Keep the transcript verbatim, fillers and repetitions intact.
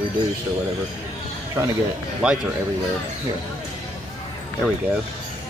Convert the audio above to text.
Reduced or whatever. I'm trying to get, lights are everywhere. Here. There we go.